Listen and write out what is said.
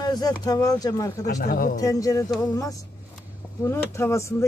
Özel tava alacağım arkadaşlar. Bu tencerede olmaz. Bunu tavasında.